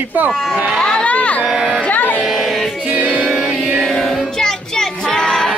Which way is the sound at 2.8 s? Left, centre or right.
Right.